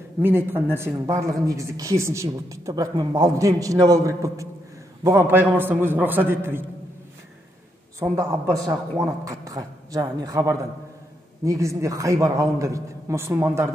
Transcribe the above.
Мен айтқан нәрсенің барлығы негізі керісінше болды дейді. Бірақ мен мал дүниемді жинап алу керек болды дейді. Бұған пайғамбар өзі рұқсат етті дейді. Сонда Аббас жаңағы қуанады қатты жаңағы не хабардан. Негізінде Хайбар алынды дейді. Мұсылмандардың.